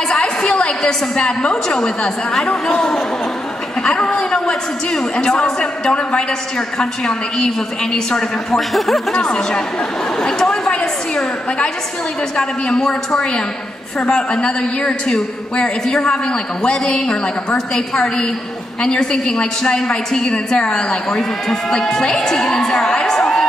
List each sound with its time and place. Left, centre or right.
0.2 s a woman's voice: centre
8.5 s speech: centre
9.1 s a woman's voice: centre
10.2 s a sound: centre
12.4 s a woman's voice: centre